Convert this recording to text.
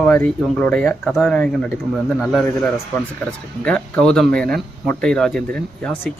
வாரி இவங்களுடைய கதாநாயகன் நடிப்பும் வந்து நல்ல ரீதியில் ரெஸ்பான்ஸ் கிடச்சிருக்குங்க. கௌதம் மேனன், மொட்டை ராஜேந்திரன், யாசிக்.